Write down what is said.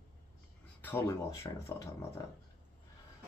Totally lost train of thought talking about that.